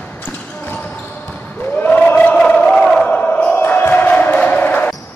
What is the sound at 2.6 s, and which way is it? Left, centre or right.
Crowd, centre.